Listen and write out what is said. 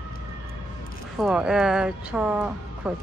ခိၣ်ဆီ ခိၣ်